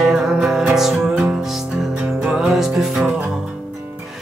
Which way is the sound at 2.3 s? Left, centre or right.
Centre.